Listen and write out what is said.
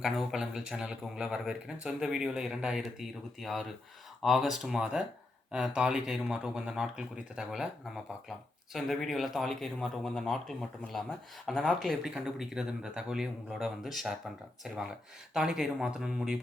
கனவு பலன்கள் சேனலுக்கு உங்களை வரவேற்கிறேன். ஸோ இந்த வீடியோவில் 2026 ஆகஸ்ட் மாத தாலி கயிறு மாற்ற உகந்த நாட்கள் குறித்த தகவலை நம்ம பார்க்கலாம். ஸோ இந்த வீடியோவில் தாலி கயிறு மாற்ற உகந்த நாட்கள் மட்டும் இல்லாமல் அந்த நாட்களை எப்படி கண்டுபிடிக்கிறதுன்ற தகவலையும் உங்களோட வந்து ஷேர் பண்ணுறேன். சரி வாங்க, தாலி கயிறு மாற்றணும்னு முடிவு.